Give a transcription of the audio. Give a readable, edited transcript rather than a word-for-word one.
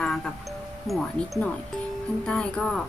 กับหัวนิดหน่อย ข้างใต้ก็